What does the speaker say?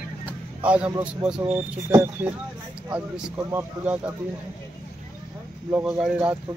आज हम लोग सुबह सुबह उठ चुके हैं। फिर आज विश्वकर्मा पूजा का दिन है। हम लोग का गाड़ी रात को।